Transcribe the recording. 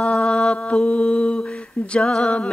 पूजा।